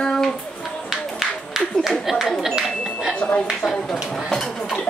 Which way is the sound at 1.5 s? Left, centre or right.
Centre.